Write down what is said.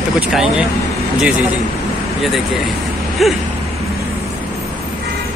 तो कुछ खाएंगे। जी जी जी, ये देखिए।